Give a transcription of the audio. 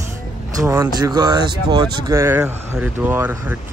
तो हाँ जी गाइस, पहुंच गए हरिद्वार हर।